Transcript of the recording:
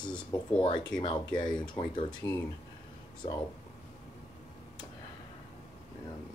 This is before I came out gay in 2013. So, man,